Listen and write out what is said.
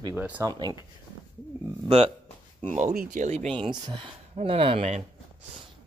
Be worth something. But moldy jelly beans, I don't know, man.